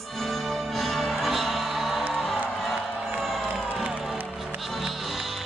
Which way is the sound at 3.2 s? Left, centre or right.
Centre.